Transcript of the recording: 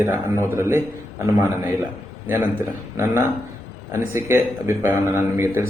ಅನ್ನೋದರಲ್ಲಿ ಅನುಮಾನನೇ ಇಲ್ಲ. ಏನಂತೀರ? ನನ್ನ ಅನಿಸಿಕೆ, ಅಭಿಪ್ರಾಯವನ್ನು ನಾನು ನಿಮಗೆ ತಿಳಿಸಿ.